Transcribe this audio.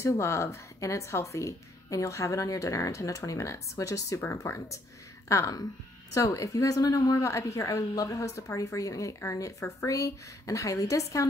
To love, and it's healthy, and you'll have it on your dinner in 10 to 20 minutes, which is super important. So if you guys want to know more about Epicure, I would love to host a party for you and earn it for free and highly discounted.